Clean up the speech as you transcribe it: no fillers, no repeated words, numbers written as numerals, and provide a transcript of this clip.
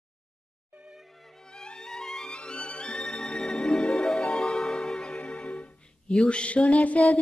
Jusson eszedbe.